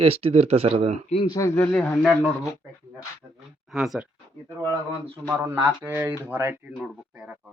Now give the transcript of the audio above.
ಎಷ್ಟು ಇದು ಇರ್ತದೆ ಸರ್ ಅದು? ಕಿಂಗ್ ಸೈಜ್ದಲ್ಲಿ 12 ನೋಟ್ಬುಕ್ ಪ್ಯಾಕಿಂಗ್ ಆಗ್ತದೆ. ಹಾಂ ಸರ್. ಇದ್ರ ಒಳಗೆ ಒಂದು ಸುಮಾರು ಒಂದು ನಾಲ್ಕೈದು ವೆರೈಟಿ ನೋಟ್ಬುಕ್ ತಯಾರಾಕವ.